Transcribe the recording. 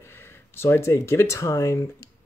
So I'd say give it time.